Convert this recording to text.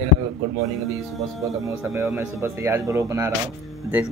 Good morning. अभी सुबह सुबह का मौसम है और मैं सुबह से आज ब्लॉग बना रहा हूँ। देख।